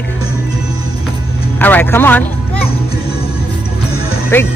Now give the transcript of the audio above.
All right, come on. Big.